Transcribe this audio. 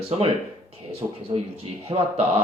성을 계속해서 유지해왔다.